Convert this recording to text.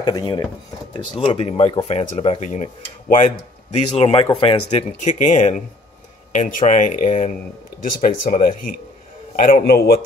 Of the unit. There's little bitty microfans in the back of the unit. Why these little microfans didn't kick in and try and dissipate some of that heat. I don't know what